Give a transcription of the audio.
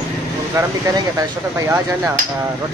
और गर्म भी करेंगे, पहले शौकत भाई आ जाना। रोटी।